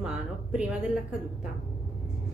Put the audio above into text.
Umano prima della caduta.